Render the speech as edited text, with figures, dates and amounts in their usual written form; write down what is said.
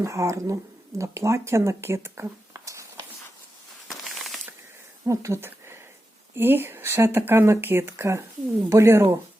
Гарно. До плаття накидка. Отут. І ще така накидка. Болеро.